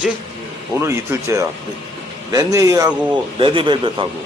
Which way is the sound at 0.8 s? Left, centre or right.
Centre.